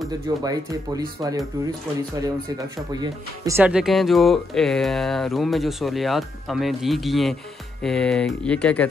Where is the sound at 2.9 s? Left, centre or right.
Centre.